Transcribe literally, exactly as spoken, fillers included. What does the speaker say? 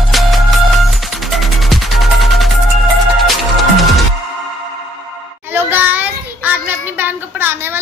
Hello guys, आज मैं अपनी बहन को पढ़ाने वाला।